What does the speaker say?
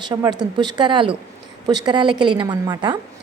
వర్షం పడుతుంది. పుష్కరాలకి వెళ్ళినాం అనమాట.